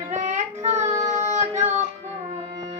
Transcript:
ব্যথা যখন।